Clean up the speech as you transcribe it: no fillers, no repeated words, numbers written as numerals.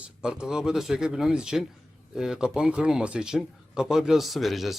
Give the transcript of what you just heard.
Arka kapağı da sökebilmemiz için kapağın kırılmaması için kapağı biraz ısı vereceğiz.